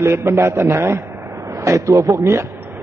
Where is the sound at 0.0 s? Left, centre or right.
Right.